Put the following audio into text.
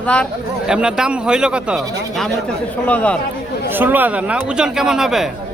আপনার দাম হইল কত? দাম হইতেছে 16,000। 16,000 না? ওজন কেমন হবে?